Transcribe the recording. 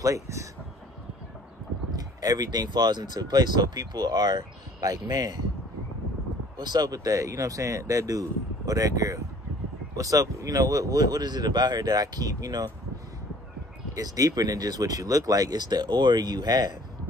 Place. Everything falls into place. So people are like, man, what's up with that? You know what I'm saying? That dude or that girl. What's up? You know, what is it about her that I keep, you know? It's deeper than just what you look like. It's the aura you have.